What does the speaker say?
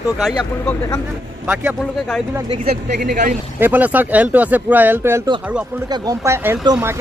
তো গাড়ী আপোনালোকক দেখাম। বাকী আপোনালোকে গাড়ীবিলাক দেখিছে, গোটেইখিনি গাড়ী। এইফালে চাওক, এল্টো আছে, পূৰা এল্টো, এল্টো। আৰু আপোনালোকে গম পায় এল্টো মাৰ্কেট।